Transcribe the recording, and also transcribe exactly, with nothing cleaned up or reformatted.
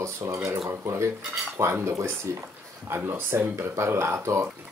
Possono avere qualcuno che, quando questi hanno sempre parlato.